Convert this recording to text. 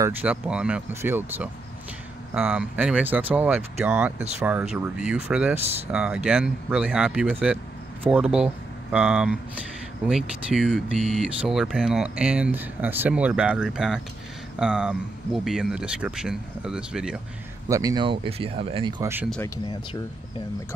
Charged up while I'm out in the field. So anyways, that's all I've got as far as a review for this. Again, really happy with it. Affordable. Link to the solar panel and a similar battery pack will be in the description of this video. Let me know if you have any questions I can answer in the